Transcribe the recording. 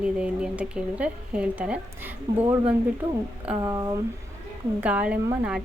ಇದೆ ಇಲ್ಲಿ ಅಂತ ಕೇಳಿದ್ರೆ ಹೇಳ್ತಾರೆ. ಬೋರ್ಡ್ ಬಂದ್ಬಿಟ್ಟು ಗಾಳೆಮ್ಮ.